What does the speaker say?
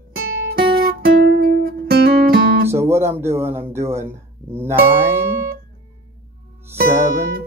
So what I'm doing 9, 7,